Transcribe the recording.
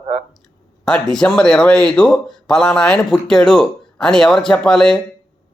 December 25 పలానా ఆయన పుట్టాడు అని ఎవరు చెప్పాలి?